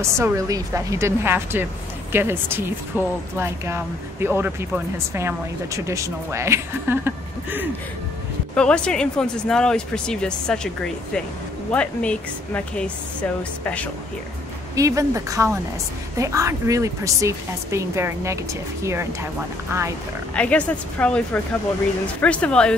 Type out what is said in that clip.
Was so relieved that he didn't have to get his teeth pulled like the older people in his family, the traditional way. But Western influence is not always perceived as such a great thing. What makes Mackay so special here? Even the colonists, they aren't really perceived as being very negative here in Taiwan either. I guess that's probably for a couple of reasons. First of all, it was